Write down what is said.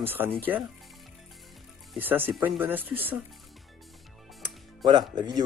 Sera nickel. Et ça, c'est pas une bonne astuce, ça? Voilà, la vidéo.